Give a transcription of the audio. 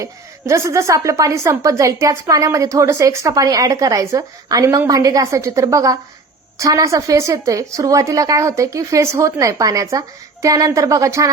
जसं जसं आपलं पाणी संपत जाईल त्याच पाण्यामध्ये थोडंसं एक्स्ट्रा पाणी ॲड करायचं आणि मग भांडी घासायची. तर बघा, छान असा फेस येतोय. सुरुवातीला काय होतंय की फेस होत नाही पाण्याचा, त्यानंतर बघा छान.